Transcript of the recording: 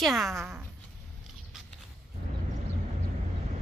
야.